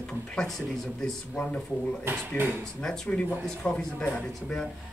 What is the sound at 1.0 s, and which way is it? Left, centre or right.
Speech, centre.